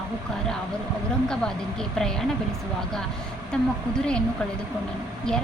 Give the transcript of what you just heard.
ಸಾಹುಕಾರ ಅವರು ಔರಂಗಾಬಾದಿಗೆ ಪ್ರಯಾಣ ಬೆಳೆಸುವಾಗ ತಮ್ಮ ಕುದುರೆಯನ್ನು ಕಳೆದುಕೊಂಡನು.